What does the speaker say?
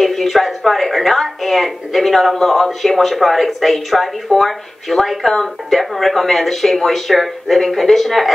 If you try this product or not, and let me know down below all the SheaMoisture products that you tried before. If you like them, definitely recommend the SheaMoisture Leave-In Conditioner.